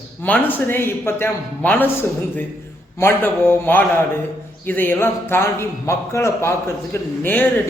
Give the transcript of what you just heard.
மனுஷனே இப்போத்தான் மனசு வந்து மண்டபம் மாநாடு இதையெல்லாம் தாண்டி மக்களை பார்க்கறதுக்கு நேரடி.